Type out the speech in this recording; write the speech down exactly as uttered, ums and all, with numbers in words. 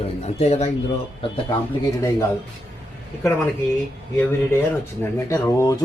అంతే కదా, ఇందులో పెద్ద కాంప్లికేటెడ్ ఏం కాదు. ఇక్కడ మనకి ఎవ్రీడే అని వచ్చిందండి, అంటే రోజు.